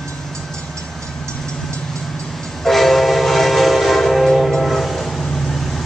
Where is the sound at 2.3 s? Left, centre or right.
Centre.